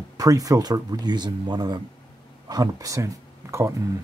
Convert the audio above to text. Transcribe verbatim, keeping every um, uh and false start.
Pre-filter it using one of the one hundred percent cotton.